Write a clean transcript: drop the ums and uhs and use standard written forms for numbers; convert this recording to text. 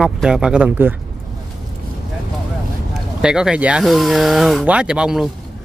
Móc cho ba cái tầng cưa. Đây có cây dạ hương quá trời bông luôn.